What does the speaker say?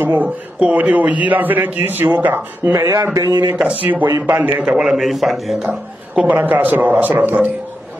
Sobo k'o de o yilan fɛnɛ k'i si o kan, mɛ y'a bɛɛ ɲini ka si bɔ i ba nɛn kan walima i fa nɛn kan, ko baraka sɔrɔ o sɔrɔ tɔ de.